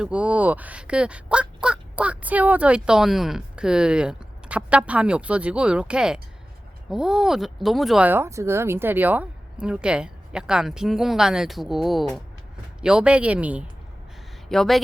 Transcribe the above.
그 꽉꽉꽉 채워져 있던 그 답답함이 없어지고 이렇게 오, 너무 좋아요. 지금 인테리어 이렇게 약간 빈 공간을 두고 여백의 미.